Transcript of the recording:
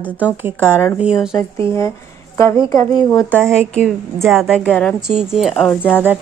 आदतों के कारण भी हो सकती है। कभी कभी होता है कि ज़्यादा गर्म चीज़ें और ज़्यादा।